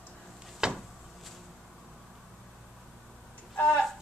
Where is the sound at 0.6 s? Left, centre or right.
Centre.